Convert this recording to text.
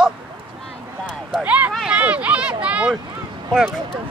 Mooi.早く。